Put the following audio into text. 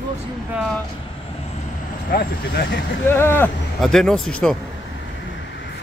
Nosim da... Šta će ti, ne? Ja. A gde nosiš to?